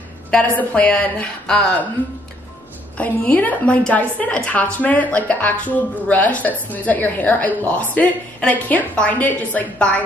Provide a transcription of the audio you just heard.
That is the plan. I need my Dyson attachment, like the actual brush that smooths out your hair. I lost it and I can't find it just like buying